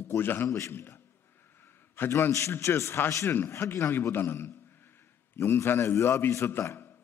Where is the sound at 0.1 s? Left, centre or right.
Left.